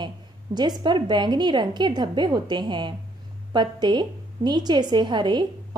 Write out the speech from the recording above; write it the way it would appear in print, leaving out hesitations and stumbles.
जिस पर बैंगनी रंग के धब्बे होते हैं। पत्ते नीचे से हरे।